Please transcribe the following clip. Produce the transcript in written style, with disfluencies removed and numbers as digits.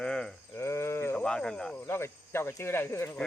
อ เออ ที่ตะวางนั่นล่ะ โอ้ แล้วก็เจ้าก็จื่อได้คือกัน